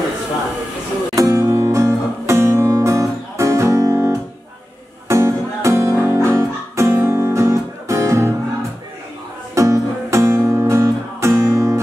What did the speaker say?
(no speech)